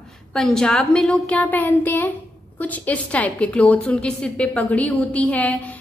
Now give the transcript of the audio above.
पंजाब में लोग क्या पहनते हैं? कुछ इस टाइप के क्लोथ्स, उनके सिर पे पगड़ी होती है।